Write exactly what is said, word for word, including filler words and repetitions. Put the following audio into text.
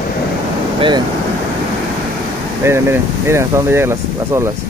Miren, miren, miren, miren hasta dónde llegan las, las olas.